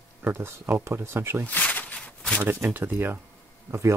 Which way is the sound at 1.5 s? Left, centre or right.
Left.